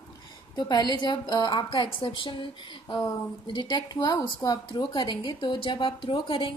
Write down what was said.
तो पहले जब आपका एक्सेप्शन डिटेक्ट हुआ उसको आप थ्रो करेंगे। तो जब आप थ्रो करेंगे।